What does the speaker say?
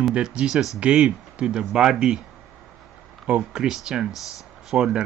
That Jesus gave to the body of Christians for the